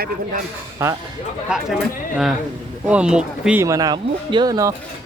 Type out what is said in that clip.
เป็นคนท พระ ำพระใช่ไหม โอ้มุกพี่มานามุกเยอะเนาะ